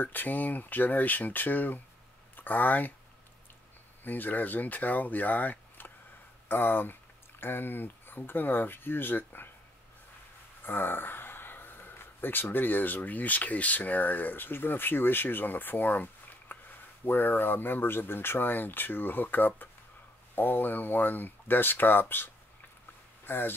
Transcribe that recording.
13 Generation 2 I means it has Intel, the I. And I'm gonna use it, make some videos of use case scenarios. There's been a few issues on the forum where members have been trying to hook up all-in-one desktops as